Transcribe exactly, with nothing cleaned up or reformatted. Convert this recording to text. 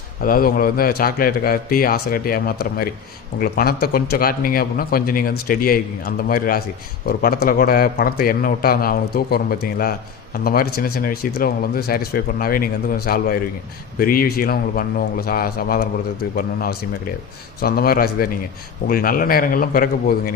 அதாவது உங்களை வந்து சாக்லேட்டை காட்டி ஆசை காட்டி ஏமாத்துற மாதிரி உங்களை பணத்தை கொஞ்சம் காட்டினீங்க அப்படின்னா கொஞ்சம் நீங்கள் வந்து ஸ்டெடி ஆகிக்குவீங்க. அந்த மாதிரி ராசி. ஒரு படத்தில் கூட பணத்தை எண்ணெய் விட்டால் அந்த அவனுக்கு தூக்கம் வரும் பார்த்தீங்களா? அந்த மாதிரி சின்ன சின்ன விஷயத்தில் உங்களை வந்து சாட்டிஸ்ஃபை பண்ணாவே நீங்கள் வந்து கொஞ்சம் சால்வ் ஆயிருவீங்க. பெரிய விஷயம்லாம் உங்களுக்கு பண்ணணும், உங்களை சா சமாதானப்படுத்துறதுக்கு பண்ணணும்னு அவசியமே கிடையாது. ஸோ அந்த மாதிரி ராசி தான் நீங்கள். உங்களுக்கு நல்ல நேரங்கள்லாம் பிறக்க போகுதுங்க.